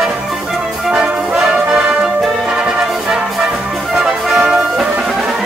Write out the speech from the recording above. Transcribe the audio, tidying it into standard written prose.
(no speech)